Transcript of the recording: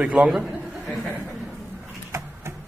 Speak longer?